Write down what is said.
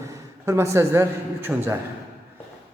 Hörmətli izləyicilər, ilk öncə.